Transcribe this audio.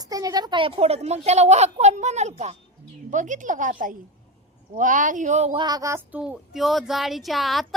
त्याने डरकाळ्या फोडत, मग त्याला वाघ कोण म्हणाल का? बघितलं का आता ही वाघ? ह्यो वाघ असतो त्यो जाळीच्या आत.